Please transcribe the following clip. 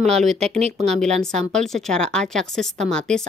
Melalui teknik pengambilan sampel secara acak sistematis.